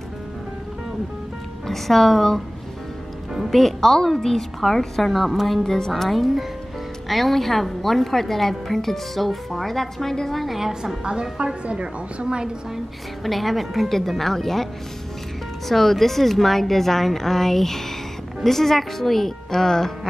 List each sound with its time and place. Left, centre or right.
1.7 s a woman's voice: centre
3.4 s a woman's voice: centre
6.1 s a woman's voice: centre
11.1 s a woman's voice: right
13.2 s a woman's voice: centre
15.7 s a woman's voice: centre